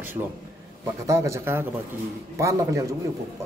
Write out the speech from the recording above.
Shillong. Bad kata ka jaka kaba ki pan na ka liang jong une u